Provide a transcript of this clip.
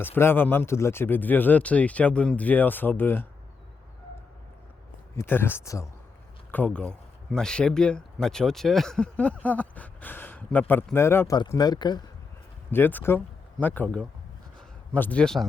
Sprawa, mam tu dla ciebie dwie rzeczy i chciałbym dwie osoby. I teraz co? Kogo? Na siebie? Na ciocię? Na partnera? Partnerkę? Dziecko? Na kogo? Masz dwie szanse.